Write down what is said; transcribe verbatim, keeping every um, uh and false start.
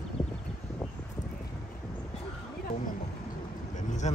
보면 막 냄새.